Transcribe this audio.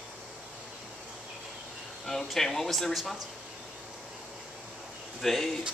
Okay, and what was their response? They